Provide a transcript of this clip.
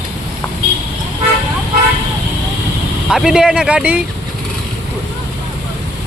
આપી દે એને ગાડી.